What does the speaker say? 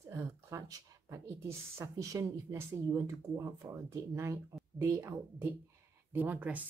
clutch, but it is sufficient if let's say you want to go out for a date night or day out date, more dressy.